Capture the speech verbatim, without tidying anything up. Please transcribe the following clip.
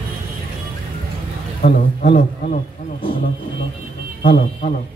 Hello hello hello hello hello hello hello.